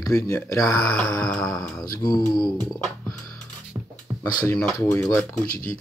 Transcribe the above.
Klidně. Raz, gůl. Nasadím na tvůj lebku řídítka.